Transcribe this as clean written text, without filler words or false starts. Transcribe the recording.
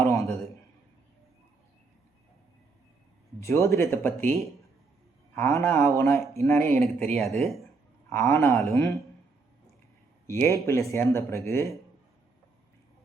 ஆர்வம் வந்தது. ஜோதிடத்தை பற்றி ஆனா ஆவனா என்னன்னே எனக்கு தெரியாது. ஆனாலும் ஏஎல்பியில் சேர்ந்த பிறகு.